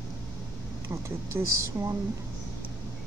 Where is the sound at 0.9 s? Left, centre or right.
Right.